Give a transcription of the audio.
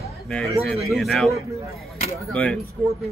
Mag is emptying out. But